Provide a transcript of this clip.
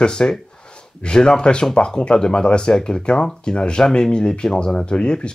Que c'est. J'ai l'impression, par contre, là, de m'adresser à quelqu'un qui n'a jamais mis les pieds dans un atelier, puisque